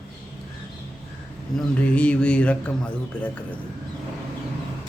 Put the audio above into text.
இன்னொன்று ஈவு இரக்கம், அதுவும் பிறக்கிறது.